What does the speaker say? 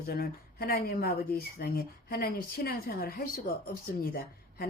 하나님 아버지 이 세상에 하나님 신앙생활을 할 수가 없습니다.